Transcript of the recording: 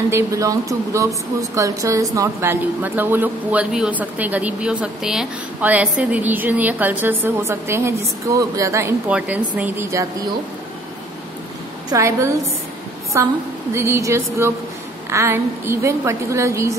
They belong to groups whose culture is not valued. मतलब वो लोग पुअर भी हो सकते हैं, गरीब भी हो सकते हैं और ऐसे रिलीजन या कल्चर से हो सकते हैं जिसको ज़्यादा इम्पोर्टेंस नहीं दी जाती हो। Tribals, some religious group and even particular.